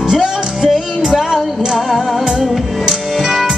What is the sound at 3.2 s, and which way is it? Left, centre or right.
Music, centre.